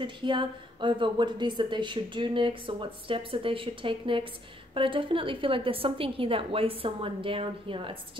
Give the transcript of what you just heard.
Here over what it is that they should do next or what steps that they should take next. But I definitely feel like there's something here that weighs someone down here. It's